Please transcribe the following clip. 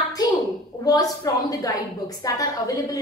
Nothing was from the guidebooks that are available.